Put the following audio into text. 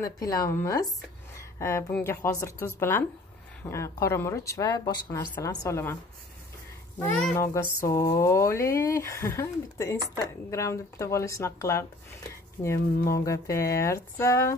Pilavimiz. Bunga hozir tuz bilan qora murch va boshqa narsalarni solaman. Немного соли. Bitta Instagramda bitta bola shunaqa qilardi. Немного перца.